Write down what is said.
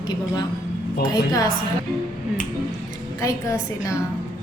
की बाबा काही का असे, काही का असे ना.